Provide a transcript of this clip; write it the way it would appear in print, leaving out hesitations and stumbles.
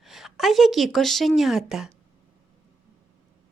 А які кошенята?